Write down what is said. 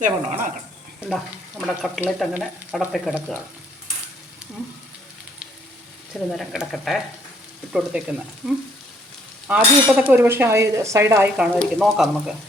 ഇതേകൊണ്ടാണ് ആക്കണം. എന്താ നമ്മുടെ കട്ട്ലറ്റ് അങ്ങനെ അടപ്പിൽ കിടക്കുകയാണ്. ഇച്ചിരി നേരം കിടക്കട്ടെ ഇട്ട് കൊടുത്തേക്കുന്നത്. ആദ്യം ഇട്ടതൊക്കെ ഒരുപക്ഷെ ആയി സൈഡായി കാണുമായിരിക്കും. നോക്കാം നമുക്ക്.